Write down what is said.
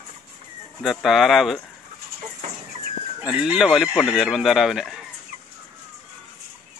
ഇതാ താറാവ്, നല്ല വലിപ്പമുണ്ട് ജർമ്മൻ താറാവിന്.